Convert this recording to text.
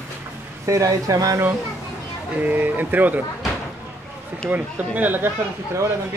Cera hecha a mano, entre otros. Así que bueno, mira la caja registradora también.